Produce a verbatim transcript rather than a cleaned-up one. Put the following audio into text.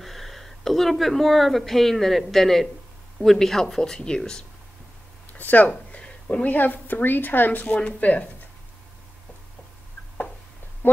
A little bit more of a pain than it, than it would be helpful to use. So when we have three times one fifth,